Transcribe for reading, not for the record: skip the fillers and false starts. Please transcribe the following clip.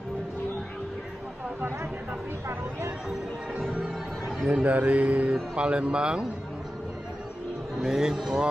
Ini dari Palembang. Ini,